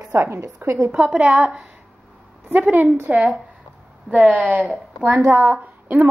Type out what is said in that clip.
So I can just quickly pop it out, zip it into the blender. In the